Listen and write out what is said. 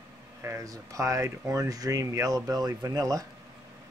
As a pied Orange Dream Yellow Belly Vanilla.